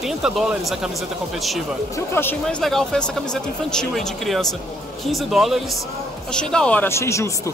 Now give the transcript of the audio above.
$80 a camiseta competitiva. E o que eu achei mais legal foi essa camiseta infantil aí de criança. 15 dólares. Achei da hora, achei justo.